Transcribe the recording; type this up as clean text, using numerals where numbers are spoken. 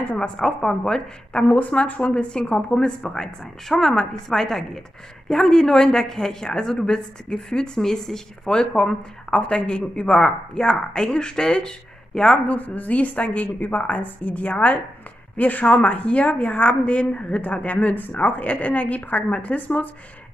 Was aufbauen wollt, dann muss man schon ein bisschen kompromissbereit sein. Schauen wir mal, wie es weitergeht. Wir haben die Neun der Kelche, also du bist gefühlsmäßig vollkommen auf dein Gegenüber, ja, eingestellt. Ja, du siehst dein Gegenüber als ideal. Wir schauen mal hier, wir haben den Ritter der Münzen, auch Erdenergie, Pragmatismus.